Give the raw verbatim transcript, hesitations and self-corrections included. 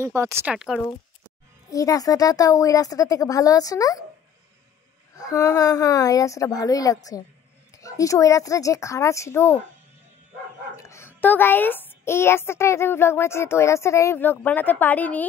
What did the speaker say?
পথ স্টার্ট করো। এই রাস্তাটা তো ওই রাস্তাটা থেকে ভালো আছে না? হ্যাঁ হ্যাঁ হ্যাঁ, এই রাস্তাটা ভালোই লাগছে। ইস, ওই রাস্তাটা যে খাড়া ছিল। তো গাইস, এই রাস্তাটা আমি ব্লগ বানাচ্ছি, তো ওই রাস্তাটা আমি ব্লগ বানাতে পারিনি।